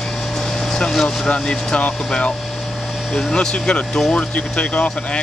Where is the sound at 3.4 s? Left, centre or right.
Centre.